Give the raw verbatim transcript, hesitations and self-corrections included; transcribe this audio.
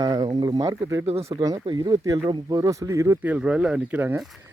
உங்களுக்கு market rate தான் சொல்கிறாங்க. இப்போ இருபத்தி ஏழு ரூபா, முப்பது ரூபா சொல்லி இருபத்தி ஏழு ரூபாயில் நிற்கிறாங்க.